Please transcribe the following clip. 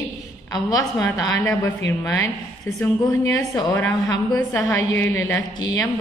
Allah SWT berfirman, sesungguhnya seorang hamba sahaya lelaki yang